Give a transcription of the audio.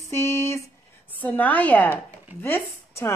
C's. Saniyah, this time.